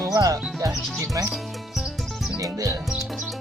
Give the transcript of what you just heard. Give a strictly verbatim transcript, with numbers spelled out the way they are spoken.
ดูว่าจะติดไหม เองเด้อ